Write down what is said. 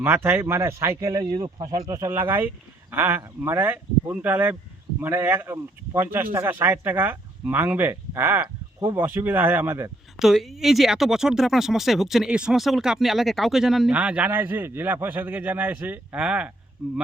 মাথায় মানে সাইকেলে যদি ফসল টসল লাগাই, হ্যাঁ, মানে কুইন্টালে মানে 50 টাকা 60 টাকা মাংবে। হ্যাঁ, খুব অসুবিধা হয় আমাদের। তো এই যে এত বছর ধরে আপনার সমস্যায় ভুগছেন, এই সমস্যাগুলোকে আপনি এলাকায় কাউকে জানাননি? হ্যাঁ, জানাইছি, জেলা পরিষদকে জানাইছি, হ্যাঁ।